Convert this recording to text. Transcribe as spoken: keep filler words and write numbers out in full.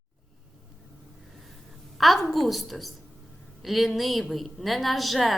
Августус. Лінивий, ненажерливий.